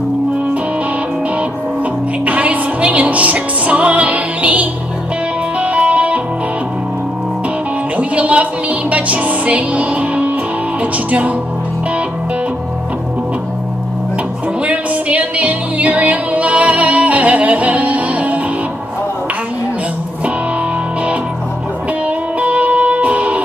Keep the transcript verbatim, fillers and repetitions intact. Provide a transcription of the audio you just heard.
My eyes playing tricks on me. I know you love me, but you say that you don't. From where I'm standing, you're in love. I know.